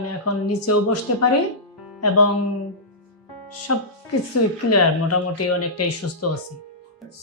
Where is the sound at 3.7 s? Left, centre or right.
Left.